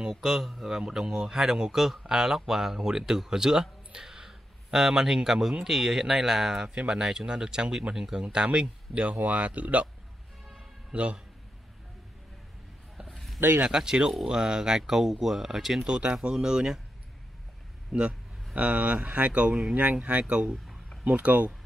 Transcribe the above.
Hồ cơ và một đồng hồ, hai đồng hồ cơ analog và đồng hồ điện tử ở giữa. Màn hình cảm ứng thì hiện nay là phiên bản này chúng ta được trang bị màn hình cảm ứng 8 inch, điều hòa tự động. Rồi. Đây là các chế độ gài cầu của ở trên Toyota Fortuner nhé. Rồi. Hai cầu nhanh, hai cầu, một cầu.